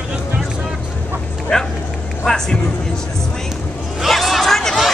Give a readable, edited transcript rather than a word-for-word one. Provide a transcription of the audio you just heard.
Yep. Classy move. Swing. Yes, he tried to.